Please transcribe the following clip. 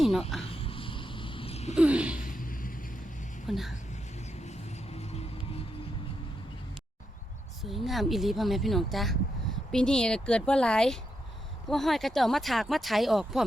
เนาะ พุ่นนะ สวยงามอีหลีพ่อแม่พี่น้องจ้า ปีนี้เกิดบ่หลาย เพราะว่าห้อยกระเจ้ามาถากมาไถออกพร้อม